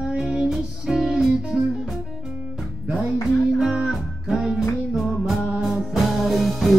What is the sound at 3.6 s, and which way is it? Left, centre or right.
Music, centre.